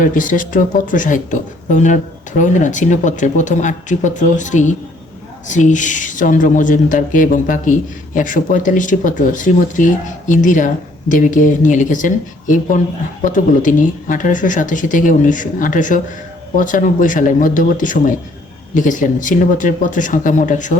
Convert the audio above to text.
একটি শ্রেষ্ঠ পত্র সাহিত্য। রবীন্দ্রনাথ ছিন্নপত্রের প্রথম ৮টি পত্র শ্রী শ্রীচন্দ্র মজুমদারকে এবং বাকি 145টি পত্র শ্রীমতী ইন্দিরা দেবীকে নিয়ে লিখেছেন। এই পত্রগুলো তিনি 1887 থেকে 1895 সালের মধ্যবর্তী সময়ে লিখেছিলেন। ছিন্নপত্রের পত্র সংখ্যা মোট 100।